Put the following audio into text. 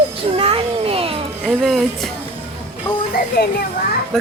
İçin anne. Evet. Orada da ne var?